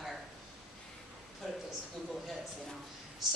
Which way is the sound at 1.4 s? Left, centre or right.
Centre.